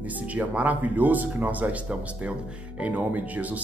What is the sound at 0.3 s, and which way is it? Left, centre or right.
Speech, right.